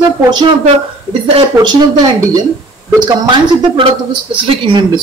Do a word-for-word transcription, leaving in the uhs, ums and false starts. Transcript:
A portion of the it is a portion of the antigen which combines with the product of a specific immune response.